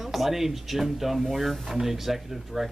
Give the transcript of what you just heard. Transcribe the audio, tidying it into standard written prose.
My name's Jim Dunmoyer. I'm the Executive Director.